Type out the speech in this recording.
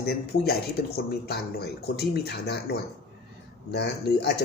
เน้นผู้ใหญ่ที่เป็นคนมีตังค์หน่อย คนที่มีฐานะหน่อย นะหรืออาจจะ